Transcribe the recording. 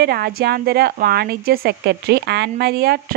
രാജ്യാന്തര വാണിജ്യ സെക്രട്ടറി ആൻമരിയ.